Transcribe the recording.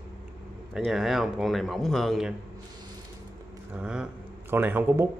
Cả nhà thấy không, con này mỏng hơn nha. Đó. Con này không có bút.